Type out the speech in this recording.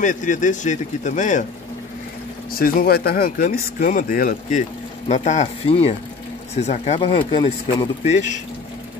Geometria desse jeito aqui também, ó. Vocês não vão estar arrancando escama dela, porque na tarrafinha vocês acabam arrancando a escama do peixe.